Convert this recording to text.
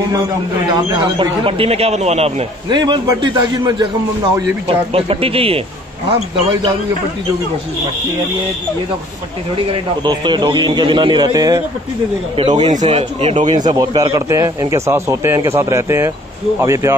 पट्टी में क्या बनवाना है आपने? नहीं, बस पट्टी, ताकि इनमें जख्म ना हो, ये भी चाट। बस पट्टी चाहिए। हाँ, दवाई दारू या पट्टी जो भी बस। पट्टी अब ये तो पट्टी थोड़ी करे। तो दोस्तों ये डॉगी इनके बिना नहीं रहते हैं। ये डॉगी इनसे बहुत प्यार करते हैं, इनके साथ सोते हैं, इनके साथ रहते हैं। अब ये प्यार।